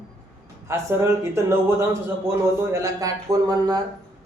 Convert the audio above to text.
हा सरळ इथं 90 अंशाचा कोन होतो, याला काटकोन म्हणणार.